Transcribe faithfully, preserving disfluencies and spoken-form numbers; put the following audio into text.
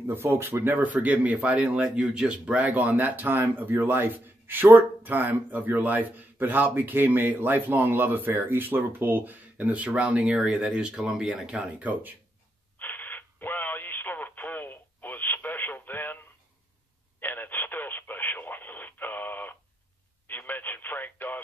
The folks would never forgive me if I didn't let you just brag on that time of your life, short time of your life, but how it became a lifelong love affair, East Liverpool and the surrounding area that is Columbiana County. Coach. Well, East Liverpool was special then, and it's still special. Uh, you mentioned Frank Dawson.